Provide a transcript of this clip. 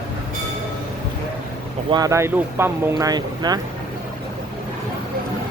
บอกว่าได้ลูกปั้มวงในนะ